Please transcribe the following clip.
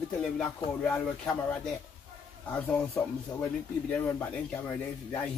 Tell dem inna crowd weh all the camera deh. And something. So when the people dem run back dem camera, dem see that.